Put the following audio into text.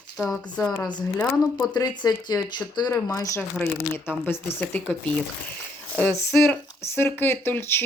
Так, зараз гляну, по 34 майже гривні, там без 10 копійок. Сирки.